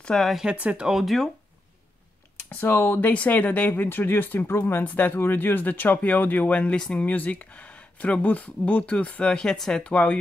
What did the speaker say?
Headset audio. So they say that they've introduced improvements that will reduce the choppy audio when listening music through a Bluetooth headset while